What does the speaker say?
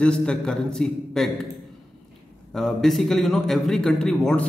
The currency peg. Basically, every country wants